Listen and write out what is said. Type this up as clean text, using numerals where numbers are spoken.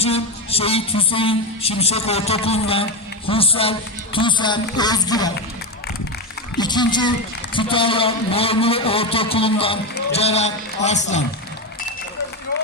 Şehit Hüseyin Şimşek Ortaokulu'ndan Hursel Tüsem Özgüler. İkinci Kütahya Memur Ortaokulu'ndan Ceren Arslan.